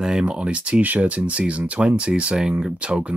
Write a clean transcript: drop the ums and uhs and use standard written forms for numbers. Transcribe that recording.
Name on his t-shirt in season 20 saying Token.